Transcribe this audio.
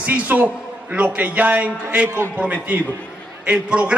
Preciso lo que ya he comprometido. El programa.